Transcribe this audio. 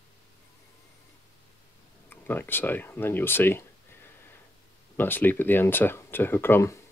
Like so, and then you'll see nice loop at the end to hook on.